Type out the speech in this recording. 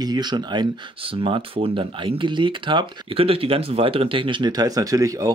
Hier schon ein Smartphone dann eingelegt habt. Ihr könnt euch die ganzen weiteren technischen Details natürlich auch